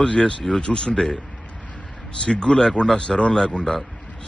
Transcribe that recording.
ఈరోజు చూస్తుంటే సిగ్గు లేకుండా, శరం లేకుండా.